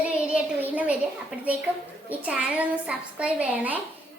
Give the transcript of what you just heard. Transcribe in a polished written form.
ഒരു വീഡിയോ ആയിട്ട് വീണ്ടും വരും. അപ്പോഴത്തേക്കും ഈ ചാനൽ ഒന്ന് സബ്സ്ക്രൈബ് ചെയ്യണേ.